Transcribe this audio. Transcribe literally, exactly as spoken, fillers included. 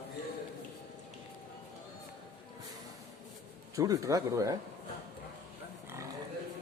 చూడు, ఇటురా గురువే.